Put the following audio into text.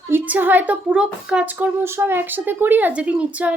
ইচ্ছা হয় তো পুরো কাজকর্ম সব একসাথে করি, আর যেদিন ইচ্ছা হয়।